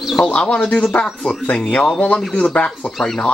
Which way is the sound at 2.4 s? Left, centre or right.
Left.